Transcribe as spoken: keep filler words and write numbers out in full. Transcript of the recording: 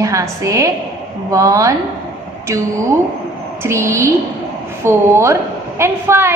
यहाँ से one two three four and five.